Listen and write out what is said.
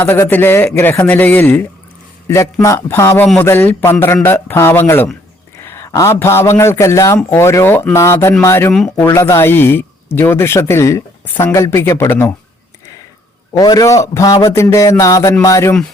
ജാതകത്തിലെ ഗ്രഹനിലയിൽ ലഗ്നഭാവം മുതൽ 12 ഭാവങ്ങളും ആ ഭാവങ്ങൾക്കെല്ലാം ഓരോ നാഥന്മാരും ഉള്ളതായി ജ്യോതിഷത്തിൽ സങ്കൽപ്പിക്കപ്പെടുന്നു. ഓരോ ഭാവത്തിന്റെ നാഥന്മാരും